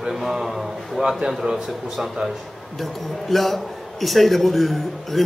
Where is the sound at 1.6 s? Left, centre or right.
Centre.